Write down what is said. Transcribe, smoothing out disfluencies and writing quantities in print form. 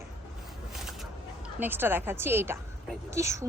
নেক্সটটা দেখাচ্ছি, এইটা কি।